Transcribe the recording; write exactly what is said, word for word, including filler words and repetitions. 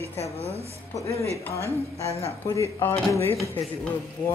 Vegetables. Put the lid on. I'll not put it all the way because it will boil.